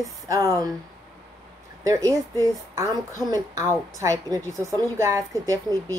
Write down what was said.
There is this I'm coming out type energy. So some of you guys could definitely be